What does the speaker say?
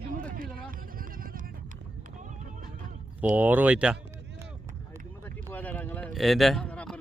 4 വൈറ്റാ. ഏന്റെ?